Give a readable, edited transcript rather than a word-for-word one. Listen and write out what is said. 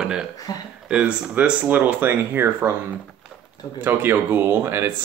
It is this little thing here from Tokyo Ghoul, and it's